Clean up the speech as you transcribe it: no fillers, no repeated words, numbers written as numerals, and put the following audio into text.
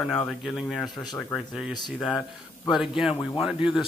Now they're getting there, especially like right there, you see that. But again, we want to do this.